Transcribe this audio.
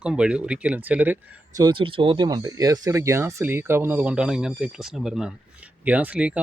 കൊടുക്കുമ്പോൾ ഒരിക്കലും ചിലർ ചോദിച്ചൊരു ചോദ്യമുണ്ട്, എസിയുടെ ഗ്യാസ് ലീക്കാവുന്നത് കൊണ്ടാണ് ഇങ്ങനത്തെ ഈ പ്രശ്നം വരുന്നതെന്ന്. Gas leak.